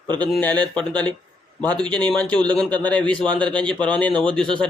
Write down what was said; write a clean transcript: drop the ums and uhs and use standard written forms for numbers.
प्रकरण न्यायालयात पाठवण्यात आले. वाहतुकीच्या नियमांचे उल्लंघन करणाऱ्या 20 वाहनधारकांचे परवाने 90 दिवसासाठी.